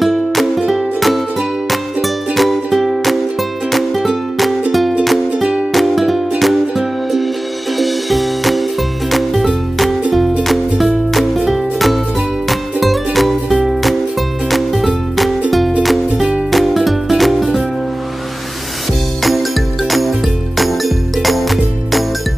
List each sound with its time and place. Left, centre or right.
0.0 s music: centre
5.4 s music: centre
5.7 s music: centre
19.2 s music: centre